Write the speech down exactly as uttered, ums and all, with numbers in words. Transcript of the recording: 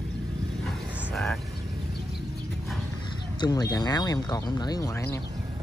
Sạc. Chung là dàn áo em còn em để ngoài anh em.